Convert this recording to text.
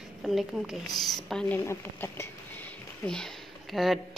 Assalamualaikum guys, panen apukat. Nih, gede.